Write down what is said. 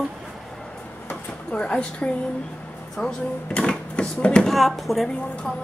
Or ice cream, frozen smoothie pop, whatever you want to call it.